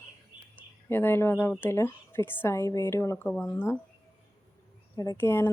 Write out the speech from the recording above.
ഏതായാലും അത് അവത്തിൽ ഫിക്സായി വേരുകളൊക്കെ വന്ന് ഇടയ്ക്ക് ഞാൻ.